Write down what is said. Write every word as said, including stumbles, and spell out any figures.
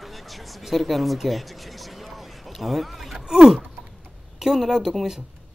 Cerca no me queda. A ver. ¡Uh! ¿Qué onda el auto? ¿Cómo hizo?